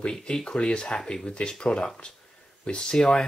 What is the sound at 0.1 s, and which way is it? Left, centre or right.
Speech, centre.